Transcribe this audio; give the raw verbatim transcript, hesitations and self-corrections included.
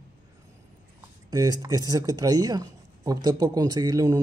Este, este es el que traía. Opté por conseguirle uno.